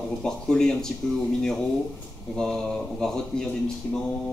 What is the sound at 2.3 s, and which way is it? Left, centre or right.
Speech, centre.